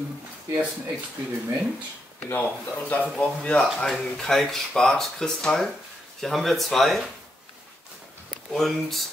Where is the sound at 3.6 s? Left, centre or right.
Centre.